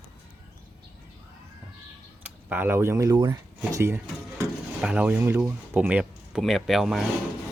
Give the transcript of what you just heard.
ป่าเรายังไม่รู้นะ FC นะ ป่าเรายังไม่รู้ ผมแอบไปเอามา